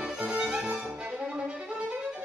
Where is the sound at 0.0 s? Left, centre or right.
Right.